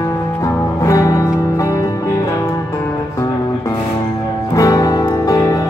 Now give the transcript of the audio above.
(no speech)